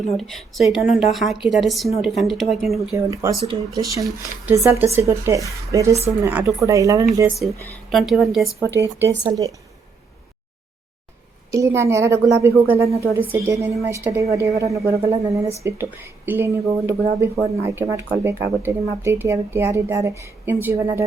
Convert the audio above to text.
ನೋಡಿ. ಸೊ ಇದನ್ನು ಹಾಕಿ ಧರಿಸಿ ನೋಡಿ, ಖಂಡಿತವಾಗಿಯೂ ನಿಮಗೆ ಒಂದು positive vibration result ಸಿಗುತ್ತೆ ವೆರಿ ಸೂನ್. ಅದು ಕೂಡ 11 ಡೇಸ್, 21 ಡೇಸ್, 48 ಡೇಸಲ್ಲಿ. ಇಲ್ಲಿ ನಾನು ಎರಡು ಗುಲಾಬಿ ಹೂಗಳನ್ನು ತೋರಿಸಿದ್ದೇನೆ. ನಿಮ್ಮ ಇಷ್ಟ ದೈವ ದೇವರನ್ನು, ಗುರುಗಳನ್ನು ನೆನೆಸ್ಬಿಟ್ಟು ಇಲ್ಲಿ ನೀವು ಒಂದು ಗುಲಾಬಿ ಹೂವನ್ನು ಆಯ್ಕೆ ಮಾಡ್ಕೊಳ್ಬೇಕಾಗುತ್ತೆ. ನಿಮ್ಮ ಪ್ರೀತಿಯ ವ್ಯಕ್ತಿ ಯಾರಿದ್ದಾರೆ ನಿಮ್ಮ ಜೀವನದಲ್ಲಿ.